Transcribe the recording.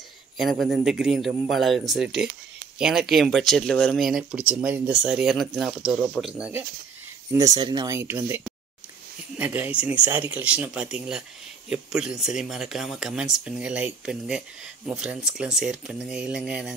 எனக்கு வந்து இந்த க்ரீன் ரொம்ப அழகாக இருக்குன்னு சொல்லிட்டு எனக்கு என் பட்ஜெட்டில் வருமே எனக்கு பிடிச்ச மாதிரி இந்த சாரி 241 ரூபா போட்டிருந்தாங்க. இந்த சாரி நான் வாங்கிட்டு வந்தேன். என்ன காய்ஸ், இன்றைக்கி சாரி கலெக்ஷனை பார்த்தீங்களா? எப்படி இருந்துன்னு சொல்லி மறக்காமல் கமெண்ட்ஸ் பண்ணுங்கள், லைக் பண்ணுங்கள், உங்கள் ஃப்ரெண்ட்ஸ்க்கெலாம் ஷேர் பண்ணுங்கள். இல்லைங்க நாங்கள்.